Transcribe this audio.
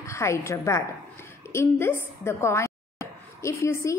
Hyderabad. In this, the coin, if you see